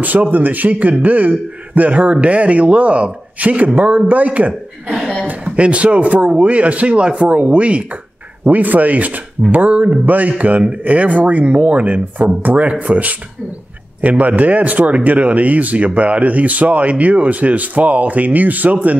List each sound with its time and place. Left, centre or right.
0.0 s speech: right